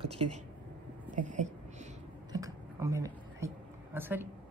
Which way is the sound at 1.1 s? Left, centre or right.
Right.